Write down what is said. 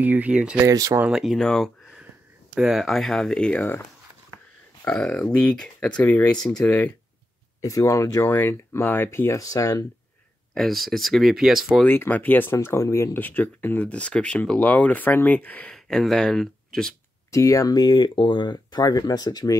You here, and today I just want to let you know that I have a league that's going to be racing today. If you want to join my PSN, as it's going to be a PS4 league, my PSN's going to be in the description below to friend me, and then just DM me or private message me.